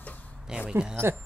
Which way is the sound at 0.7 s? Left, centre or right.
Centre.